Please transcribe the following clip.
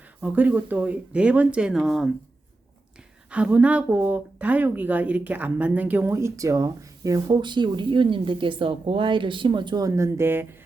그리고 또 네 번째는 화분하고 다육이가 이렇게 안 맞는 경우 있죠. 예, 혹시 우리 이웃님들께서 고아이를 심어 주었는데